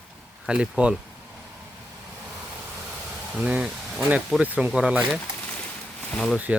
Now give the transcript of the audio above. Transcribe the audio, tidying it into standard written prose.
খালি ফল, মানে অনেক পরিশ্রম করা লাগে মালয়েশিয়া।